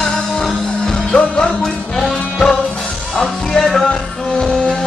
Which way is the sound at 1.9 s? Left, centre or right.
Centre.